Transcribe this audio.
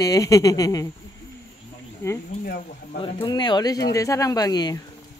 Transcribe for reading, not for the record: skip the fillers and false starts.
네. 동네 어르신들 사랑방이에요.